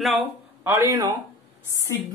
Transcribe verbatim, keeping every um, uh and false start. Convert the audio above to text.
Now, all you know, sigma.